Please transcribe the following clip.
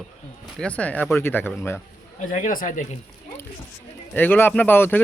ঠিক আছে, এরপরে কি দেখাবেন ভাইয়া? জ্যাকেটের সাইজ দেখেন। এগুলো আপনার 12 থেকে।